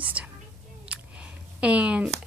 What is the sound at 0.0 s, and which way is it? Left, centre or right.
Whispering, centre.